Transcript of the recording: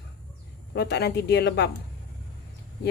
Kalau tak nanti dia lebam.